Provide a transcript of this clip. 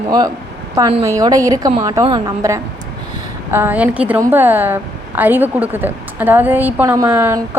பான்மையோடு இருக்க மாட்டோம்னு நான் நம்புகிறேன். எனக்கு இது ரொம்ப அறிவு கொடுக்குது. அதாவது இப்போ நம்ம.